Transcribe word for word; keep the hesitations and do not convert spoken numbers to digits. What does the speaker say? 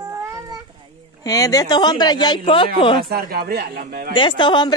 Eh, de estos hombres ya hay pocos. De estos hombres.